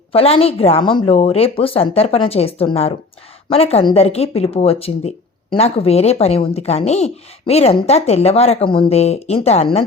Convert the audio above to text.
ఫలానీ గ్రామంలో రేపు సంతర్పణ చేస్తున్నారు. మనకందరికీ పిలుపు వచ్చింది. నాకు వేరే పని ఉంది, కానీ మీరంతా తెల్లవారక ముందే ఇంత అన్నం